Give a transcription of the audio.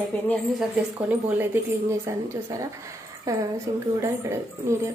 అయిపోయింది, అన్నీ సర్దేసుకొని బౌల్ అయితే క్లీన్ చేశాను. చూసారా, సింక్ కూడా ఇక్కడ నీట్గా.